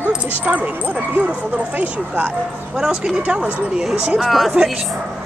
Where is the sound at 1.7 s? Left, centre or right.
Right.